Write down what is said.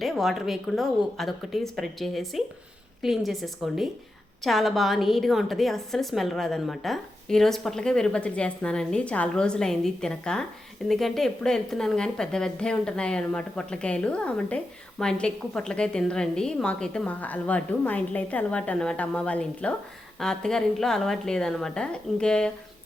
Water వేయకుండా అదొక్కటి spread చేసేసి క్లీన్ చేసేసుకోండి. చాలా బాగా నీట్గా ఉంటుంది, అస్సలు స్మెల్ రాదనమాట. ఈరోజు పొట్లకాయ పెరుగు పచ్చడి చేస్తున్నానండి. చాలా రోజులైంది తినక, ఎందుకంటే ఎప్పుడో వెళ్తున్నాను కానీ పెద్ద పెద్ద ఉంటున్నాయి అనమాట పొట్లకాయలు. అంటే మా ఇంట్లో ఎక్కువ పొట్లకాయ తినరండి, మాకైతే మా అలవాటు, మా ఇంట్లో అయితే అలవాటు అనమాట. అమ్మ వాళ్ళ ఇంట్లో, అత్తగారి ఇంట్లో అలవాటు లేదనమాట. ఇంకా.